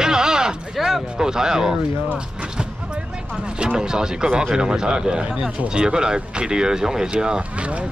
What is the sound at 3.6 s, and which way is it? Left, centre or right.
Speech, right.